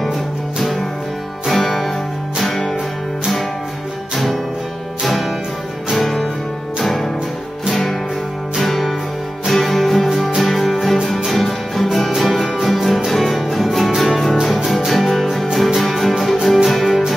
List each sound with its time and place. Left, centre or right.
1.5 s music: centre
5.0 s music: centre
6.8 s music: centre
8.5 s music: centre